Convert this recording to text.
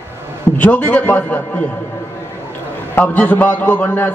जोगी के पास जाती है। अब जिस बात को बनना है।